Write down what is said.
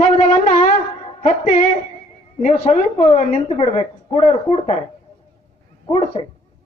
ಶಬ್ದವನ್ನ ಹತ್ತಿ ನೀವು ಸ್ವಲ್ಪ ನಿಂತು ಬಿಡ್ಬೇಕು. ಕೂಡೋರು ಕೂಡ್ತಾರೆ, ಕೂಡಿಸ್ರಿ.